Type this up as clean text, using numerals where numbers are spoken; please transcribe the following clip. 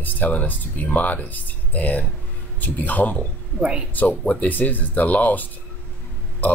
It's telling us to be modest and to be humble. Right. So what this is, is the lost.